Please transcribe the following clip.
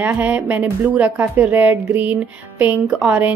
है। मैंने ब्लू रखा, फिर red, green, pink, orange.